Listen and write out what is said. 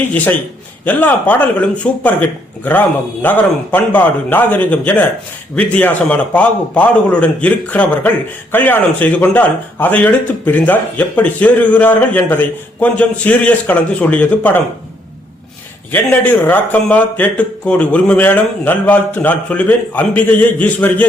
இசை. எல்லா பாடல்களும் சூப்பர் ஹிட். கிராமம், நகரம், பண்பாடு, நாகரிகம் என வித்தியாசமான பாடுகளுடன் இருக்கிறவர்கள் கல்யாணம் செய்து கொண்டால் அதை எடுத்து பிரிந்தால் எப்படி சேருகிறார்கள் என்பதை கொஞ்சம் சீரியஸ் கலந்து சொல்லியது படம். என்னடி ராக்கம்மா கேட்டுக்கோடி உரிமை வேணும் நல்வாழ்த்து நான் சொல்லுவேன் அம்பிகையே ஈஸ்வரியே.